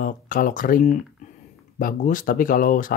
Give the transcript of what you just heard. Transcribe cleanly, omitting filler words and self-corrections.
Kalau kering bagus, tapi kalau